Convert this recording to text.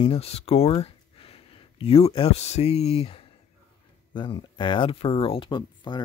Score. UFC. Is that an ad for Ultimate Fighter?